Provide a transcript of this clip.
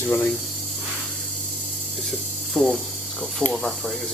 Running. It's got four evaporators.